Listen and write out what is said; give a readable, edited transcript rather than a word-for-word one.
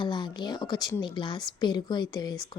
అలాగే ఒక చిన్న గ్లాస్ పెరుగు అయితే వేసుకున్నాను.